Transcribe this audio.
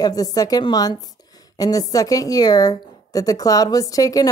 Of the second month in the second year that the cloud was taken